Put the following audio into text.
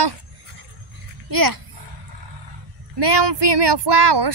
Yeah. Male and female flowers.